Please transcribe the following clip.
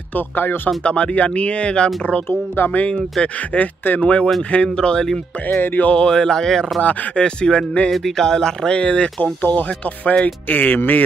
Estos Cayo Santa María niegan rotundamente este nuevo engendro del imperio, de la guerra cibernética, de las redes, con todos estos fakes. Y mira.